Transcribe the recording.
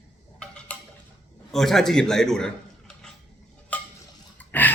เออใช่จะหยิบอะไรให้ดูนะ